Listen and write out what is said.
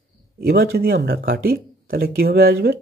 এবার যদি আমরা কাটি তাহলে কীভাবে আসবে?